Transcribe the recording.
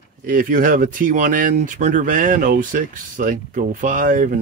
If you have a T1N Sprinter van, 06, like 05 and